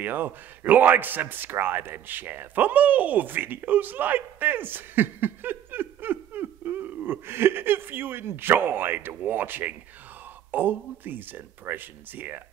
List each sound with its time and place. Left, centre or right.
0.0 s a man's voice: right